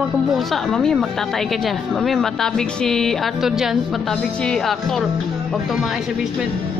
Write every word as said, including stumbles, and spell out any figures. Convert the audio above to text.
Kung pusa, mami, magtatay ka dyan. Mami, matabig si Arthur dyan. Matabig si Arthur. Huwag tumae sa basement.